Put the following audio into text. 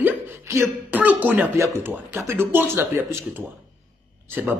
Qui est plus connu à Priya que toi, qui a fait de bonnes choses à Priya plus que toi. C'est pas.